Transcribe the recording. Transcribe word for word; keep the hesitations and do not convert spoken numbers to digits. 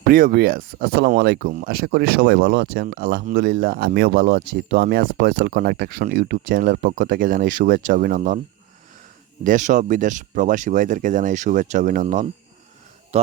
প্রিয় ভিউয়ার্স, আসসালামু আলাইকুম। আশা করি সবাই ভালো আছেন। আলহামদুলিল্লাহ, আমিও ভালো আছি। তো আমি আজ ফয়সাল কনস্ট্রাকশন ইউটিউব চ্যানেলের পক্ষ থেকে জানাই শুভেচ্ছা অভিনন্দন। দেশ ও বিদেশ প্রবাসী ভাইদেরকে জানাই শুভেচ্ছা অভিনন্দন। তো।